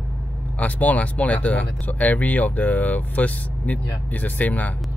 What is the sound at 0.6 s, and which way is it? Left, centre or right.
Speech, left.